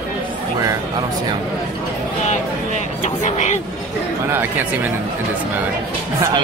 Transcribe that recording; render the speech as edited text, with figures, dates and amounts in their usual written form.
Where? I don't see him. Don't zoom in. Why not? I can't see him in this mode.